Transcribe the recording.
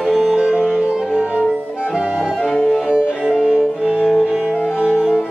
(no speech)